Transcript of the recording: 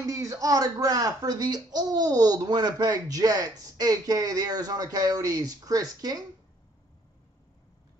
90s autograph for the old Winnipeg Jets, aka the Arizona Coyotes, Chris King.